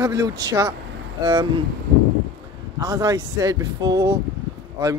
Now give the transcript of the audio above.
Have a little chat. As I said before, I'm